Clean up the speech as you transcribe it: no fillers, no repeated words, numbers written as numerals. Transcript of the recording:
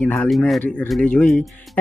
हाल ही में रिलीज हुई।